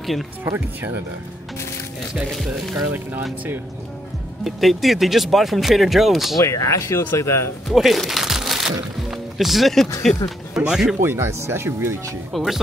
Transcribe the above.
It's probably Canada. Yeah, just got to get the garlic naan too. Dude, they just bought it from Trader Joe's. Wait, it actually looks like that. Wait. This is it. Dude. Mushroom. 49. It's actually really cheap. Wait, where's the